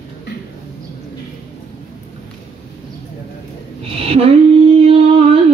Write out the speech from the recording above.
حي على.